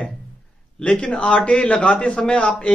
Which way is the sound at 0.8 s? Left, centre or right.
Centre.